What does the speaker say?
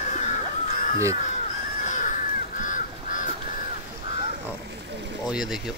रेत। और ये देखिए।